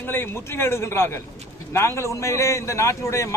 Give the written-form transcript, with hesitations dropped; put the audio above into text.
எங்களை முற்றுகையிடுகின்றார்கள். நாங்கள் உண்மையிலே இந்த நாட்டினுடைய